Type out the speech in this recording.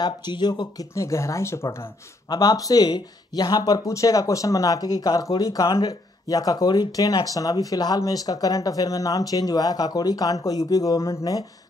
आप चीज़ों को कितने गहराई से पढ़ रहे हैं। अब आपसे यहाँ पर पूछेगा क्वेश्चन बना के कि काकोरी कांड या काकोरी ट्रेन एक्शन, अभी फिलहाल में इसका करंट अफेयर में नाम चेंज हुआ है। काकोरी कांड को यूपी गवर्नमेंट ने